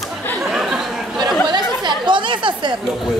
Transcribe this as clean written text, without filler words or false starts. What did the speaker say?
Pero puedes hacerlo. Podés hacerlo. Lo puedo.